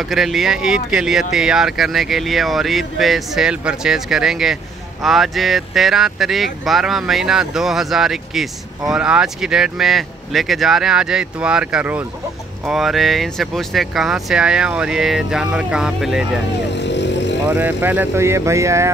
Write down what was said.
बकरे लिए ईद के लिए तैयार करने के लिए और ईद पे सेल परचेज़ करेंगे। आज 13 तारीख 12वां महीना 2021 और आज की डेट में लेके जा रहे हैं। आज है इतवार का रोज़ और इनसे पूछते हैं कहाँ से आए हैं और ये जानवर कहाँ पे ले जाएंगे। और पहले तो ये भैया है।